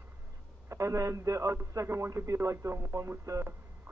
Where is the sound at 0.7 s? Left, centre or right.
Right.